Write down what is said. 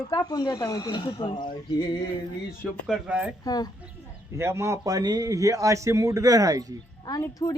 कापून देता होय तुम्ही सुकून? हा, हे हिशोब कसा आहे, ह्या मापाने हे असे मूठ धरायची. आणि थोडी.